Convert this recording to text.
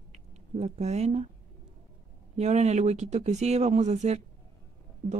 La cadena. Y ahora en el huequito que sigue vamos a hacer